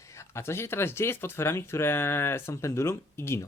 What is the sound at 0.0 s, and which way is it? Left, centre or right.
Speech, centre.